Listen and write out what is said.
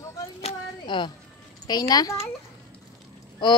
Oh. Okay na?